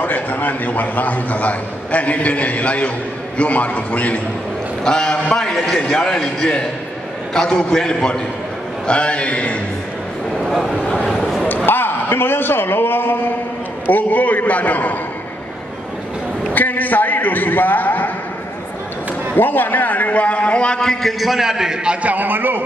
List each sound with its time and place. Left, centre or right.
0.0 s a man's voice: left
4.8 s a man's voice: centre
10.4 s speech: centre
11.4 s a man's voice: left
13.8 s a man's voice: left
16.5 s a man's voice: left
19.3 s a man's voice: left; by 21.1 s centre
21.2 s a man's voice: centre
22.0 s a man's voice: right